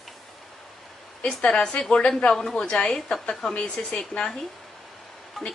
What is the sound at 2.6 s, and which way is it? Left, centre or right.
A woman's voice, centre.